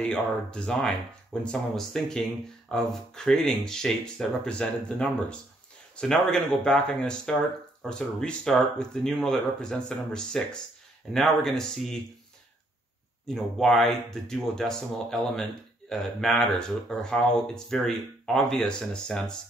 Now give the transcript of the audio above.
They are designed when someone was thinking of creating shapes that represented the numbers. So now we're going to go back. I'm going to start or sort of restart with the numeral that represents the number 6. And now we're going to see, you know, why the duodecimal element matters, or how it's very obvious in a sense.